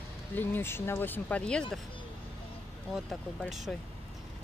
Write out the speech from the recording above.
Длиннющий на 8 подъездов. Вот такой большой.